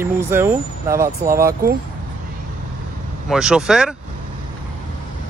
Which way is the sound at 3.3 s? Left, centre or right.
Centre.